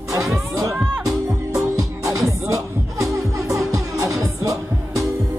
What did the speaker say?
Ateso. Ateso. Ateso.